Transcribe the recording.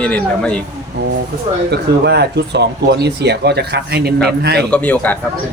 เน้นๆมาอีก โอ้ก็คือว่าชุด2ตัวนี้เสี่ยก็จะคัดให้เน้นๆให้ แต่ก็มีโอกาสครับ